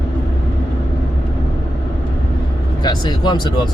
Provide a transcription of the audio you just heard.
ก็ซื้อความสะดวก